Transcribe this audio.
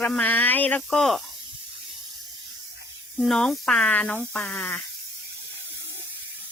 ไม้แล้วก็ น้องปลาน้องปลา